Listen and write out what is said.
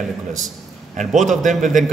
Canaliculus. And both of them will then